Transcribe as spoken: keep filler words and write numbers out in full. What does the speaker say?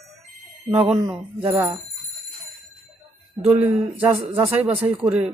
নগণ্য, যারা দলিল যাচাই বাছাই করে।